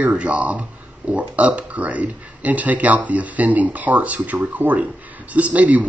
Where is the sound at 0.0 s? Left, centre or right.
Right.